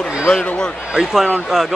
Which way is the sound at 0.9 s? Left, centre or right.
Centre.